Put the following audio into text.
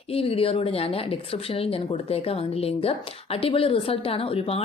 ഈ വീഡിയോയിലൂടെ ഞാൻ ഡിസ്ക്രിപ്ഷനിൽ ഞാൻ കൊടുത്തേക്കാം അതിന്റെ ലിങ്ക്. അടിപൊളി റിസൾട്ടാണ്. ഒരുപാട്.